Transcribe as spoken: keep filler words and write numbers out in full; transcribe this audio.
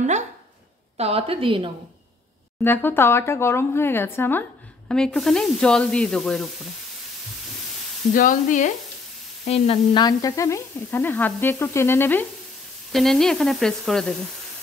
আমরা তাওয়াতে দিয়ে নেব। দেখো তাওয়াটা গরম হয়ে গেছে আমার, আমি একটুখানি জল দিয়ে দেবো এর উপরে। জল দিয়ে এই নানটাকে আমি এখানে হাত দিয়ে একটু টেনে নেবে, টেনে নিয়ে এখানে প্রেস করে দেবে।